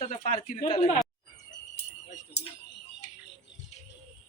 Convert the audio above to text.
Parking.